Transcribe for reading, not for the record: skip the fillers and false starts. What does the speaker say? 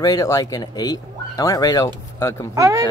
Rate it like an 8. I wouldn't rate it a complete 10.